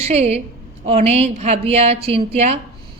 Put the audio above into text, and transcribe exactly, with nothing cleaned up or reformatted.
সে অনেক ভাবিয়া চিন্তিয়া।